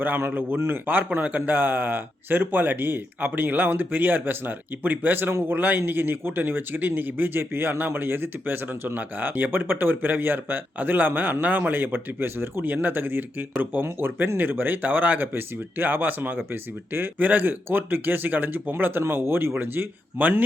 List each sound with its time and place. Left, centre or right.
0.2 s a man's voice: right